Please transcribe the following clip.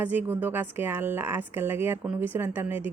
আজি গুন্দক আজকে আল্লাহ আজকাল লাগে আর কোনো কিছু রানতাম না। এদিক।